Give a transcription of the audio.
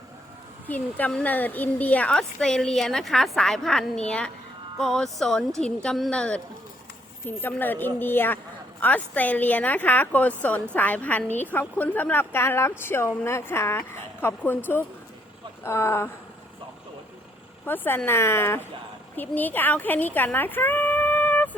ถิ่นกำเนิดอินเดียออสเตรเลียนะคะ สายพันธุ์เนี้ย โกศลถิ่นกำเนิด อินเดียออสเตรเลียนะคะ โกศลสายพันธุ์นี้ขอบคุณสำหรับการรับชมนะคะ ขอบคุณทุก โฆษณา คลิปนี้ก็เอาแค่นี้ก่อนนะคะ